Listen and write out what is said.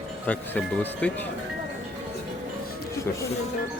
Так все блистить. Що ж?